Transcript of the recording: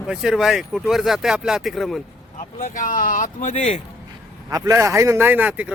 बशीर भाई, कुठवर जाते आपलं अतिक्रमण? आपलं का आतमध्ये? आपलं आहे ना, नाही ना अतिक्रमण?